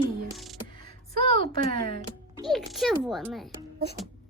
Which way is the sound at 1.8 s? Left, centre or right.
Right.